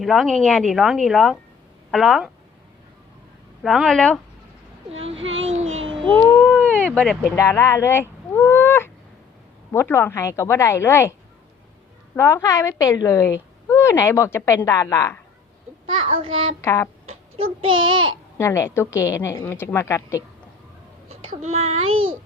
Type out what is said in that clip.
ร้องแง่ๆดิร้องดิร้องเอาร้อง ร้องเร็ว ร้องไห้ไง ๆอุ้ยบ่ได้เป็นดาราเลยอุ้ยบทร้องไห้ก็บ่ได้เลย ร้องไห้ไม่เป็นเลยอุ้ยไหนบอกจะเป็นดารา ป้าเอาครับ ครับ ลูกเตะ นั่นแหละตุ๊กแกเนี่ยมันจะมากัดเด็ก ทำไม?